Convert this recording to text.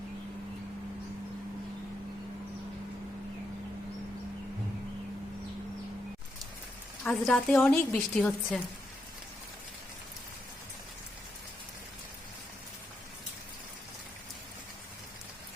আজ রাতে অনেক বৃষ্টি হচ্ছে।